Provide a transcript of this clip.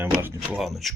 Верхню планочку.